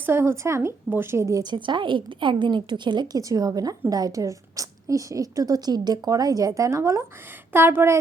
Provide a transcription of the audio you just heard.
হচ্ছে আমি বসিয়ে দিয়েছি চা। একদিন একটু খেলে কিছুই হবে না, ডায়েটের একটু তো চিট ডে করাই যায়, তাই না বলো? তারপরে।